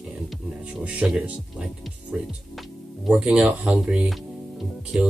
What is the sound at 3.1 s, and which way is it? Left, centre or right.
Speech, centre.